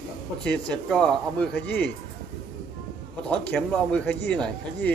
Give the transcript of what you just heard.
พอฉีดเสร็จก็เอามือขยี้ พอถอนเข็มเราเอามือขยี้หน่อยขยี้